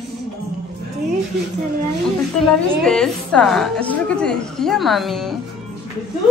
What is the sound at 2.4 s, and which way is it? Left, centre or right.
A woman's voice, centre.